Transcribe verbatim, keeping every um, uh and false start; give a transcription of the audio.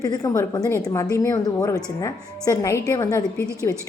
பிதுக்கம் பருப்பு வந்து நேற்று மதியமே வந்து ஊற வச்சுருந்தேன். சரி, நைட்டே வந்து அதை பிதுக்கி வச்சுட்டு.